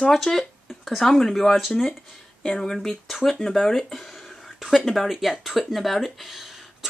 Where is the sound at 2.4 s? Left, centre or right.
Centre.